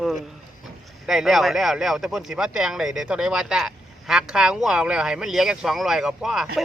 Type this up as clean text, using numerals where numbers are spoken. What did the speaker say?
ได้แล้ว แล้วแต่เพิ่นสิมาแต่งได้เท่าใดว่าแต่หักค่างัวออกแล้วให้มันเหลือแค่200ก็พอ